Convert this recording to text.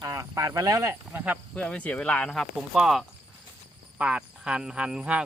ปาดไปแล้วแหละนะครับ เพื่อไม่เสียเวลานะครับ ผมก็ ปาดหั่นหั่นข้าง